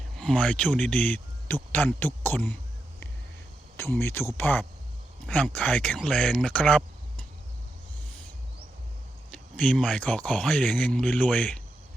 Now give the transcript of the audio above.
มาช่วงดีๆ ทุกท่านทุกคน จงมีสุขภาพ ร่างกายแข็งแรงนะครับ ปีใหม่ก็ขอให้เฮงๆรวยๆ